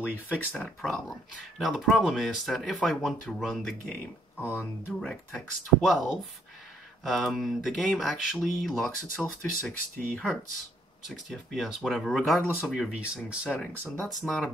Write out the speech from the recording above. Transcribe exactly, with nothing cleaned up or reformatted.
Fix that problem. Now the problem is that if I want to run the game on DirectX twelve, um, the game actually locks itself to sixty hertz, sixty F P S, whatever, regardless of your VSync settings, and that's not a